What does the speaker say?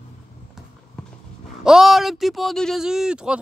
Oh, le petit pot de Jésus. 3-3.